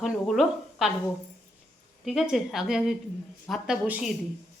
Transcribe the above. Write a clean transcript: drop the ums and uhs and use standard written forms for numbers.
এখন ওগুলো কাটবো, ঠিক আছে? আগে আগে ভাতটা বসিয়ে দিই।